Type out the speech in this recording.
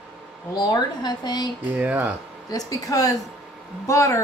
Lard, I think. Yeah. Just because butter.